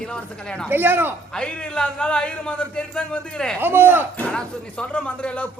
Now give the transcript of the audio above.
இளவரச கல்யாணம். கல்யாணம். ஐயரு இல்லாதனால ஐயரு மந்திரம் தெரிஞ்சு தாங்க வந்துக்கிறேன். ஆமா. ஆனா நீ சொல்ற மந்திரம் எல்லாம்.